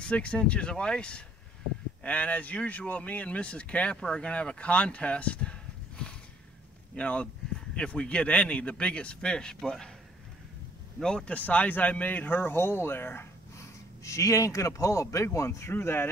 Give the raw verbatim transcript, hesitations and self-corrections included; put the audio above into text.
Six inches of ice, and as usual, me and Missus Capper are gonna have a contest. You know, if we get any, the biggest fish, but note the size I made her hole there. She ain't gonna pull a big one through that.